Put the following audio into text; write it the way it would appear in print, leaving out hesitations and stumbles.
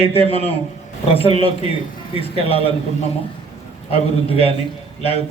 అయితే మనం ప్రజల్లోకి తీసుకెళ్లాలనుకున్నామో అభివృద్ధి కానీ లేకపోతే.